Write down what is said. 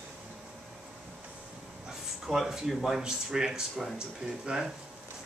Quite a few minus 3x squareds appeared there.